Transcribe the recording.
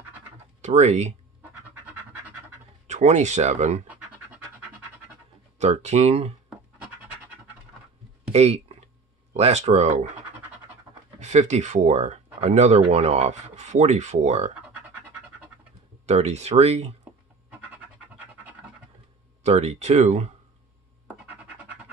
3, 27, 13, 8. Last row, 54, another one off, 44, 33, 32,